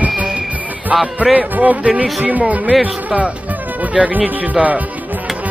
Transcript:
A pre ovde nisi imao mesta od jagnjići da.